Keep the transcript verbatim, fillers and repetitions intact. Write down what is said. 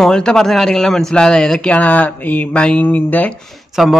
മുകളിലത്തെ പറഞ്ഞ കാര്യങ്ങളെല്ലാം മനസ്സിലായത് ഏതൊക്കെയാണ് ഈ ബാങ്കിങ്ങിന്റെ സംഭവം.